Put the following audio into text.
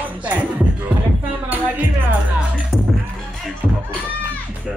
Александра Владимировна.